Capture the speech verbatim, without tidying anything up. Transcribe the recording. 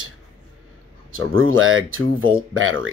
It's a Rulag two volt battery.